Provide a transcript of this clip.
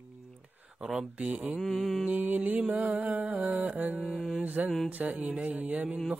رب إني لما أنزلت إلي من.